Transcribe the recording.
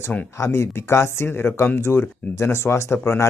छौँ। हामी विकासशील र कमजोर जनस्वास्थ्य प्रणाली।